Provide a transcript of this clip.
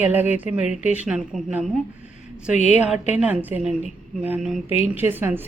ఎలాగైతే మెడిటేషన్ అనుకుంటున్నామో, సో ఏ ఆర్ట్ అయినా అంతేనండి. మనం పెయింట్ చేసినంత.